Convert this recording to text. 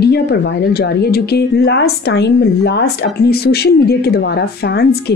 पर वायरल जा रही है, जो कि last time last अपनी सोशल मीडिया के द्वारा फैंस के।